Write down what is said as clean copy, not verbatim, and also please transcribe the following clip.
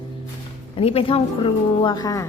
อันนี้เป็นห้องครัวค่ะ